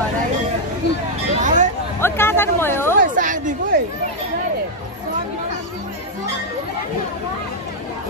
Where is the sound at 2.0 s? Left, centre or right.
Centre.